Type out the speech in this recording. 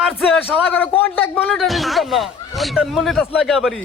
আর শালা করে contact monitor দিতাম না, কন্ট্যাক্ট মনিটর লাগা বাড়ি।